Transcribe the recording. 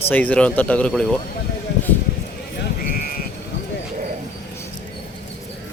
Size ಇರುವಂಥ ಟಗರುಗಳಿವು.